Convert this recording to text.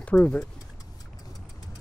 Prove it.